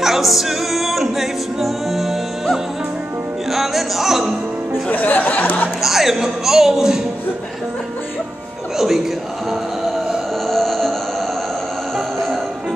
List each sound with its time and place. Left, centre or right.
0.0 s music: centre
5.0 s speech: left
5.8 s a man's voice: centre
8.7 s a sound: centre
10.4 s music: centre